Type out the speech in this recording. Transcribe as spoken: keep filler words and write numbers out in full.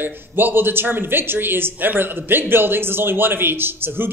What will determine victory is, remember, the big buildings, there's only one of each, so who